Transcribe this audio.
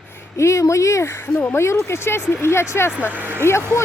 І мої руки чесні, і я чесна. І я хочу.